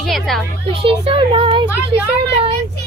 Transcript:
You can't tell. But she's so nice. But she's so nice.